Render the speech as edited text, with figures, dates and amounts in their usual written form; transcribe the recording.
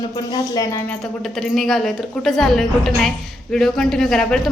पण घातलाय ना. आम्ही आता कुठंतरी निघालोय, तर कुठं झालोय कुठं नाही, व्हिडिओ कंटिन्यू करा. बरं.